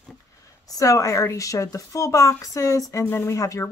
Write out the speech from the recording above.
So I already showed the full boxes, and then we have your